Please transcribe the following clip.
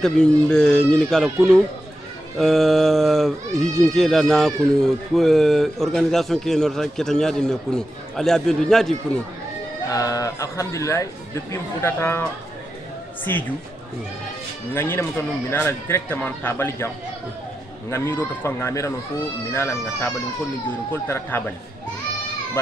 Kabi mbe ɲininka la kunu, hijinke la na kunu, organisation ke nota keta ɲaadi ne kunu? Ali a bendu ɲaadi kunu? Alhamdulillah, depuis n futata Sédhiou, ŋa ɲine muta nuŋ m bi naa la directement Tabali jaŋ. Ŋa miiroo to faŋ, ŋa a miira nuŋ fo m bi naa la ŋa Tabalinkolu niŋ Joorinkolu tara Tabali. Bari.